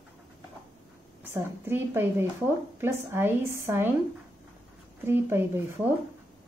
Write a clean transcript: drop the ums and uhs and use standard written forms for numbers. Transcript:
Sorry, 3 pi by 4 plus I sin 3 pi by 4.